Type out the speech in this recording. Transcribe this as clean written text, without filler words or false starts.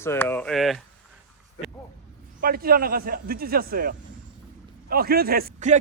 예. 빨리 뛰어나가세요. 늦으셨어요. 아, 그래도 됐어. 그냥.